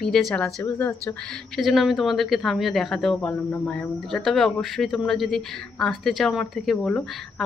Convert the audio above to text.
স্পিডে চালাচ্ছে, বুঝতে পারছো? সেজন্য আমি তোমাদেরকে থামিয়ে দেখাতেও পারলাম না মায়ের মন্দিরটা। তবে অবশ্যই তোমরা যদি আসতে চাও আমার থেকে বলো।